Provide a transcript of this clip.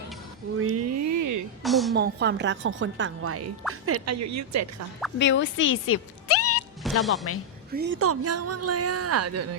อุ้ยมุมมองความรักของคนต่างวัยเพชรอายุ 27 ค่ะ บิว40 เราบอกไหม เฮ้ยตอบยากมากเลยอ่ะ เดี๋ยว